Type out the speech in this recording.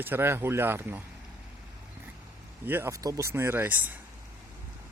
Регулярно. Є автобусний рейс.